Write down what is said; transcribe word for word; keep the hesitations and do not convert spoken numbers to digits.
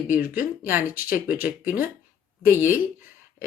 Bir gün, yani çiçek böcek günü değil.